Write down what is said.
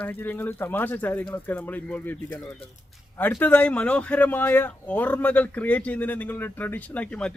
സാഹചര്യങ്ങൾ, തമാശ കാര്യങ്ങളൊക്കെ നമ്മൾ ഇൻവോൾവ് ചെയ്യിപ്പിക്കാൻ വേണ്ടത്. അടുത്തതായി മനോഹരമായ ഓർമ്മകൾ ക്രിയേറ്റ് ചെയ്യുന്നതിനെ നിങ്ങളുടെ ട്രഡീഷനാക്കി മാറ്റുക.